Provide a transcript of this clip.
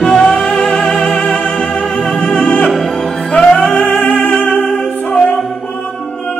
세상.